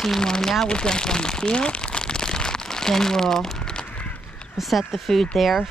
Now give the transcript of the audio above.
More now we'll jump on the field. Then we'll set the food there.